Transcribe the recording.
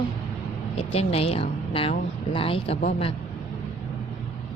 เฮ็ดจั่งใดเอา หนาวหลายก็บ่มัก